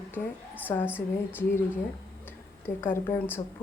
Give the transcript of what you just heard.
ಸಾಸಿವೆ, ಜೀರಿಗೆ ಮತ್ತು ಕರಿಬೇವಿನ ಸೊಪ್ಪು.